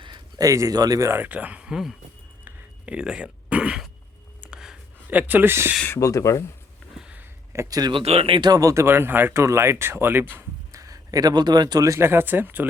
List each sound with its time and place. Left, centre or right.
0.3 s speech: right
1.1 s speech: centre
2.4 s a sound: centre
5.0 s speech: right
6.0 s speech: left
7.7 s speech: right
7.9 s speech: right
8.4 s speech: right
10.7 s speech: right
11.9 s speech: right